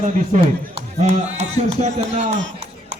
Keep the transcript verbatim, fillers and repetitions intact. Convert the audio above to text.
दिसतोय. अ, अक्षरशः त्यांना.